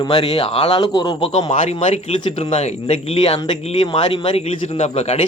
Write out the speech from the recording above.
மாதிரி ஆளாளுக்கு ஒரு ஒரு பக்கம் மாறி மாறி கிழிச்சிட்டு இருந்தாங்க. இந்த கிளி அந்த கிளியை மாறி மாறி கிழிச்சிட்டு இருந்தாப்புல. கடைசி.